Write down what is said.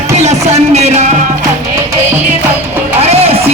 సన్నిరా. అరే.